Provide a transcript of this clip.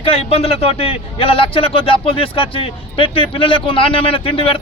ఇబ్బందులతోటి ఇలా లక్షల కొద్ది అప్పులు తీసుకొచ్చి పెట్టి పిల్లలకు నాణ్యమైన తిండి పెడతా.